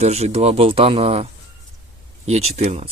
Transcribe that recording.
Держить два болта на Е14.